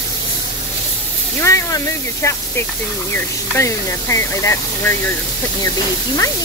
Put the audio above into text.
You might want to move your chopsticks and your spoon. Apparently that's where you're putting your beef. You might